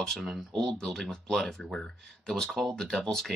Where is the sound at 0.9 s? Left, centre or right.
Centre.